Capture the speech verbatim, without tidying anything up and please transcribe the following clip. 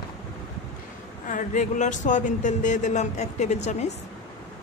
আর regular soybean তেল দিয়ে দিলাম এক টেবিল চামচ।